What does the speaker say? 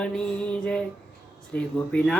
Jay, Shri Gopinath.